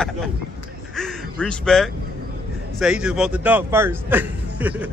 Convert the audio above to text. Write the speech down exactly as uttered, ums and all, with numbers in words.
Respect. Say he just want the dunk first.